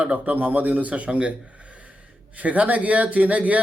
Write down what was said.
Doctor Mohammad ইউনূসের সঙ্গে। সেখানে গিয়ে চীনে গিয়ে